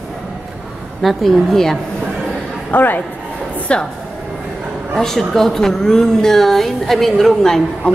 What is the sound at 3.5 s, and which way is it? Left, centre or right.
Music, left.